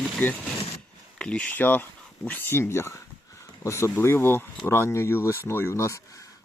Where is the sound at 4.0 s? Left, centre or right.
Left.